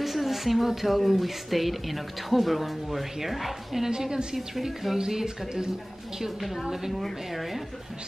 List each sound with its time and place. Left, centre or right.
0.0 s speech: centre
3.8 s speech: centre
7.0 s speech: centre